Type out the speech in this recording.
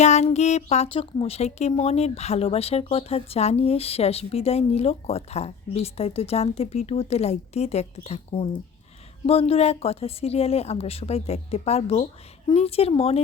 গান গেয়ে পাচক মশাইকে মনের ভালোবাসার কথা জানিয়ে শেষ বিদায় নিল কথা। বিস্তারিত জানতে ভিডিওতে লাইক দিয়ে দেখতে থাকুন। বন্ধুরা, কথা সিরিয়ালে আমরা সবাই দেখতে পারবো নিজের মনের।